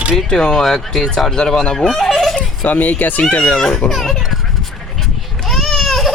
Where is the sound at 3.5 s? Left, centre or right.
Centre.